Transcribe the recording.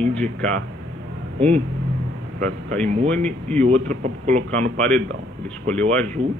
Indicar um para ficar imune e outra para colocar no paredão. Ele escolheu a Ju.